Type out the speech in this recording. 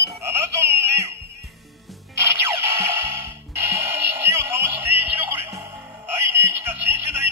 アマゾンネオ。危機を倒して生き残れ。愛に生きた新世代。